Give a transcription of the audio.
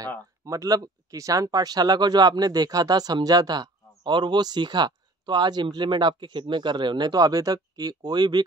मतलब किसान पाठशाला को जो आपने देखा था, समझा था और वो सीखा, तो आज इम्प्लीमेंट आपके खेत में कर रहे हो। नहीं तो अभी तक कि कोई भी।